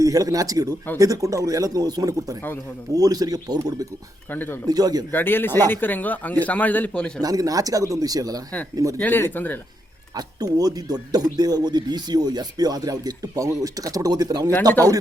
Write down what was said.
ಹೇಳಕ್ಕೆ ನಾಚಿಕೆಡು, ಹೆದರ್ಕೊಂಡು ಅವರು ಎಲ್ಲ ಸುಮ್ಮನೆ ಕೊಡ್ತಾರೆ. ಹೌದು ಹೌದು ಪೊಲೀಸರಿಗೆ ಪವರ್ ಕೊಡಬೇಕು. ಖಂಡಿತವಾಗ್ಲೂ. ನಿಜವಾಗಿ. ಗಡಿಯಲ್ಲಿ ಸೈನಿಕರು ಹೆಂಗೋ ಹಂಗೆ ಸಮಾಜದಲ್ಲಿ ಪೊಲೀಸರು. ನನಗೆ ನಾಚಿಕೆ ಆಗೋದೊಂದು ವಿಷಯ ಅಲ್ಲ ನಿಮ್ಮ ಹೇಳಿ ಹೇಳಿ, ತೊಂದರೆ ಇಲ್ಲ. ಅಷ್ಟು ಓದಿ ದೊಡ್ಡ ಹುದ್ದೆ ಓದಿ DCO SP ಆದ್ರೆ ಅವ್ರಿಗೆ ಎಷ್ಟು ಪವರ್, ಎಷ್ಟು ಕಷ್ಟಪಟ್ಟು ಓದಿರ್ತಾರೆ ಅವ್ನಿಗೆ. ಪವರ್.